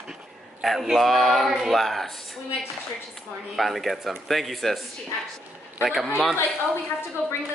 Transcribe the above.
At long last. We went to church this morning. Finally get some. Thank you, sis. She actually, Like a month. Like, oh, we have to go bring the